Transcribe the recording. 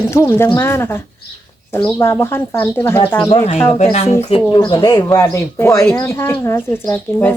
ทุ่มจังมานะคะ สรุปว่าบ่ทันฝันแต่ว่าให้ตามเลขเข้าแค่สี่คู่นะคะ ก็เลยว่าได้ เป็น ปล่อย แนวทางหาซื้อสลากกินแบ่ง